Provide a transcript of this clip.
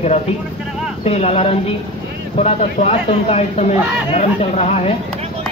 रसिक श्री लालाराम जी, थोड़ा सा स्वास्थ्य उनका इस समय नरम चल रहा है।